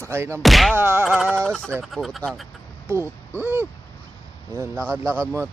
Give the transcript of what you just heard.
Sakay ng bus. Eh, putang. Ayun, lakad-lakad muna.